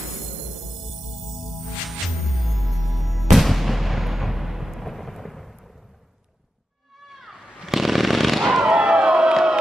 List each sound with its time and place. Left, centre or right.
2.4 s music: centre
7.1 s fireworks: centre
8.7 s slam: centre